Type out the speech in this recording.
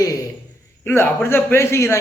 இல்லை, அப்படி தான் பேசிக்கிறாங்க.